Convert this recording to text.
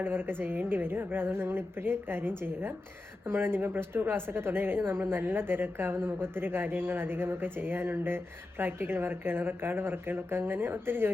Work ചെയ്യേണ്ടി വരും. അപ്പോൾ അതുകൊണ്ട് നിങ്ങൾ ഇപ്പോഴേ കാര്യം ചെയ്യുക. നമ്മൾ ഇനിയിപ്പോൾ +2 ക്ലാസ്സൊക്കെ തുടങ്ങി കഴിഞ്ഞാൽ നമ്മൾ നല്ല തിരക്കാവും. നമുക്ക് ഒത്തിരി കാര്യങ്ങൾ അധികമൊക്കെ ചെയ്യാനുണ്ട്. പ്രാക്ടിക്കൽ വർക്കുകൾ, റെക്കോർഡ് വർക്കുകളൊക്കെ, അങ്ങനെ ഒത്തിരി.